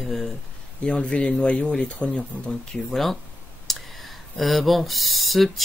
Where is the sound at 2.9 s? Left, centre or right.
Centre.